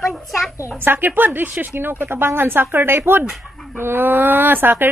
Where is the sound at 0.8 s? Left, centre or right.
Right.